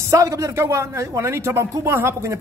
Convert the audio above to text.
Safi kabisa, rafiki yangu, wananiita baba mkubwa hapo kwenye.